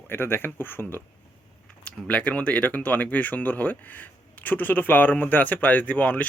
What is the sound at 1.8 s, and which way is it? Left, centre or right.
Speech, left.